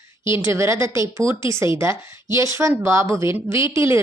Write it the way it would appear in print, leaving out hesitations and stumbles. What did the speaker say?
இன்று விரதத்தை பூர்த்தி செய்த யஷ்வந்த் பாபுவின் வீட்டில்.